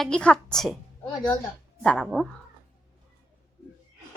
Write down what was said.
Maggi খাচ্ছে। জল দাও। দাঁড়াবো।